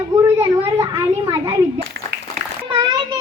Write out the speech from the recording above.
गुरुजन वर्ग आणि माझा विद्या.